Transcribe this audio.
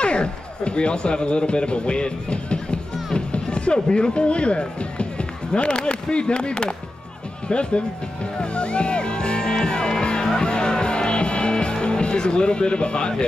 We also have a little bit of a wind. It's so beautiful. Look at that. Not a high-speed dummy, but festive. He's a little bit of a hothead.